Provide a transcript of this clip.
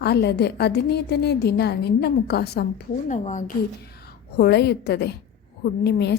ಅಲ್ಲದೆ 15ನೇ ದಿನ ನಿನ್ನ ಮುಖ ಸಂಪೂರ್ಣವಾಗಿ ಹೊಳೆಯುತ್ತದೆ. ಹುಣ್ಣಿಮೆಯ.